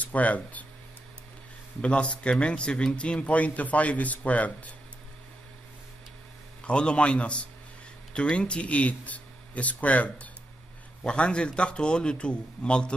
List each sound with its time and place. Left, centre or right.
0.0 s speech: left
1.8 s speech: left
6.6 s speech: left